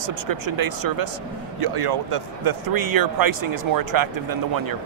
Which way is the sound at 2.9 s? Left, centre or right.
Right.